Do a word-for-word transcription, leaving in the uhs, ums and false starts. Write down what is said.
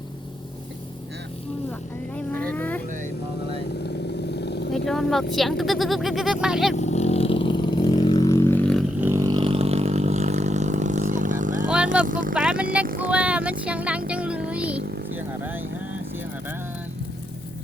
มันบอกอะไรมา ไม่ได้ดูเลยมองอะไร ไม่รู้มันบอกเสียงตึกตึกตึกตึกตึกตึกมาเลย เสียงอะไร มันบอกป๊าป๊ามันน่ากลัว มันเสียงดังจังเลย เสียงอะไรฮะเสียงอะไร